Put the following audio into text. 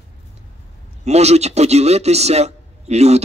Можуть поділитися люди.